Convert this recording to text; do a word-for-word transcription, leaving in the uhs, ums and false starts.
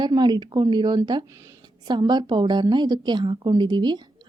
ಮಾಡಿ ಇಟ್ಕೊಂಡಿರೋಂಥ ಸಾಂಬಾರು ಪೌಡರ್ನ ಇದಕ್ಕೆ ಹಾಕ್ಕೊಂಡಿದ್ದೀವಿ.